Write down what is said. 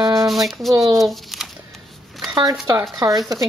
like little cardstock cards. I think.